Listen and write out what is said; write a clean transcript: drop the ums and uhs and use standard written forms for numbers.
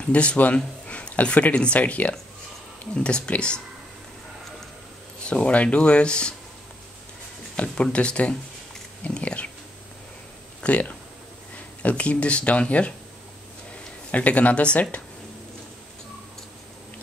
This one I'll fit it inside here in this place. So what I do is I'll put this thing in here. Clear. I'll keep this down here. I'll take another set.